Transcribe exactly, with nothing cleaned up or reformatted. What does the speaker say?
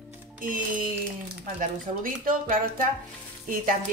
Y mandar un saludito, claro está. Y también.